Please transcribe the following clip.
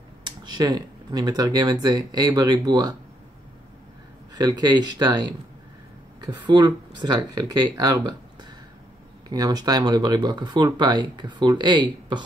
שאני מתרגם את זה a בריבוע חלקי 2 כפול, סליחה, חלקי 4, כי גם ה-2 עולה בריבוע, כפול פאי כפול a.